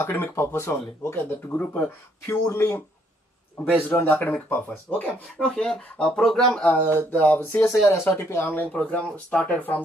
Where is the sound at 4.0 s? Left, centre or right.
Left.